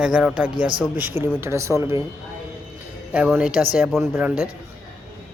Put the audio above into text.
11টা gear, 24 কিলোমিটারে চলবে। এবং এটা আছে অ্যাভন ব্র্যান্ডের।